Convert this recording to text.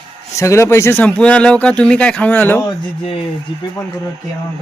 सगळं पैसे संपून आलो का तुम्ही काय खाऊन आलो? हो, जीपे पण करू.